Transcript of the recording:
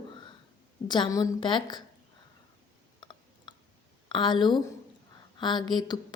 Jamun pack, ಹಾಲು, ಹಾಗೆ ತುಪ್ಪ.